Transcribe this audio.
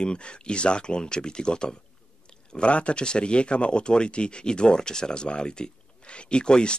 I zaklon će biti gotov. Vrata će se rijekama otvoriti i dvor će se razvaliti. I koji